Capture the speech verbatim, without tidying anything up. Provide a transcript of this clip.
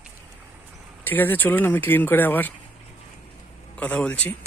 ঠিক আছে, চলুন আমি ক্লিন করে আবার কথা বলছি।